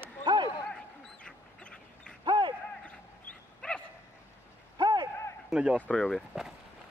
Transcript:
Nedělá strojově.